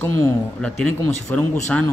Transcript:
Como, la tienen como si fuera un gusano.